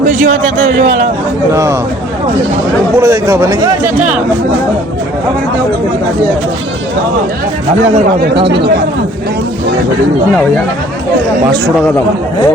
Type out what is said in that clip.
বেশি হয় তত বেশি ভালো। না, উপরে যাইতে হবে নাকি? না ভাইয়া। 500 টাকা দাম।